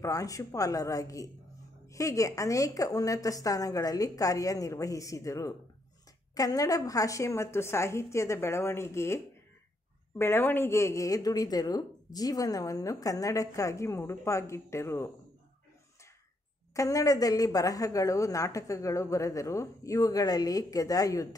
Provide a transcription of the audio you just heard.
ಪ್ರಾಂಶುಪಾಲರಾಗಿ, ಹೀಗೆ ಅನೇಕ ಉನ್ನತ ಸ್ಥಾನಗಳಲ್ಲಿ ಕಾರ್ಯನಿರ್ವಹಿಸಿದರು. ಕನ್ನಡ ಭಾಷೆ ಮತ್ತು ಸಾಹಿತ್ಯದ ಬೆಳವಣಿಗೆಗೆ ದುಡಿದರು. ಜೀವನವನ್ನು ಕನ್ನಡಕ್ಕಾಗಿ ಮುಡುಪಾಗಿಟ್ಟರು. ಕನ್ನಡದಲ್ಲಿ ಬರಹಗಳು, ನಾಟಕಗಳು ಬರೆದರು. ಇವುಗಳಲ್ಲಿ ಗದಾಯುದ್ಧ.